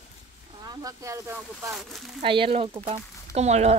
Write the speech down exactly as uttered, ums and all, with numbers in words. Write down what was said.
Ah, no, que ya lo tengo ocupado. Ayer los ocupamos. Como lo,